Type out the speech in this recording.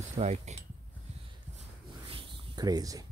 Like crazy.